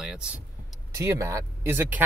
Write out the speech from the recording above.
Tiamat is a